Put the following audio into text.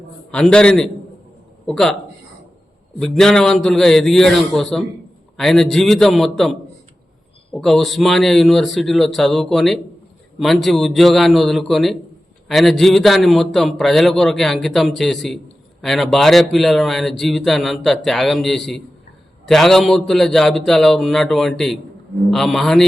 అందరినీ ఒక విజ్ఞానవంతులుగా ఎదిగేయడం కోసం ఆయన జీవితం మొత్తం ఒక ఉస్మానియా యూనివర్సిటీలో చదువుకొని, మంచి ఉద్యోగాన్ని వదులుకొని, ఆయన జీవితాన్ని మొత్తం ప్రజల కొరకే అంకితం చేసి, ఆయన భార్య పిల్లలను, ఆయన జీవితాన్ని అంతా త్యాగం చేసి, త్యాగమూర్తుల జాబితాలో ఉన్నటువంటి ఆ మహనీయ.